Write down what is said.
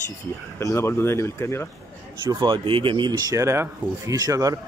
فيها. خلينا برضو نقلب الكاميرا، شوفوا قد إيه جميل الشارع وفيه شجر.